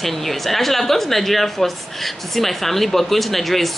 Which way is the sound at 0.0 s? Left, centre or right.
Centre.